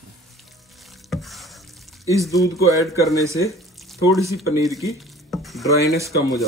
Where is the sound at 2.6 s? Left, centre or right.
Centre.